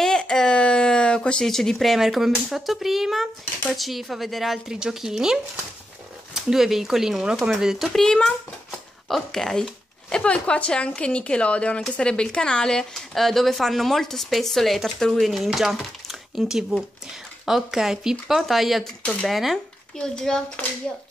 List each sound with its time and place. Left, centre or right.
0.2 s a sound: centre
1.4 s speech: centre
7.9 s speech: centre
20.0 s speech: centre